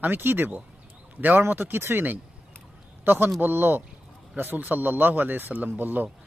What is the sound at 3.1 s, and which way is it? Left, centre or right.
Speech, right.